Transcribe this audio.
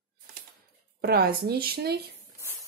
Праздничный.